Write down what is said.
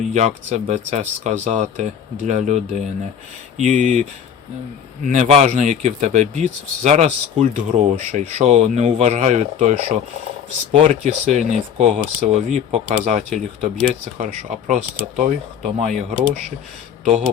Як це би це сказати для людини. І неважно, який в тебе біцепс, зараз культ грошей, що не уважають той, що в спорті сильний, в кого силові показателі, хто б'ється хорошо, а просто той, хто має гроші, того.